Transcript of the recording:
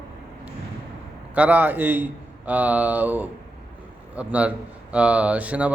কারা এই আপনার সেনা?